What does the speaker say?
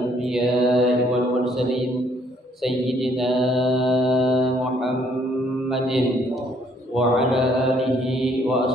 الأنبياء والمرسلين سيدنا محمد وعلى آله.